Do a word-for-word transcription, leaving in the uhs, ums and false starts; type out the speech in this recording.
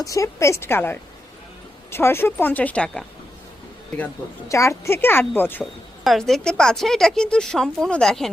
হচ্ছে paste colour, ছয়শো পঞ্চাশ টাকা, চার থেকে আট বছর। আর দেখতে পাচ্ছেন, এটা কিন্তু সম্পূর্ণ দেখেন।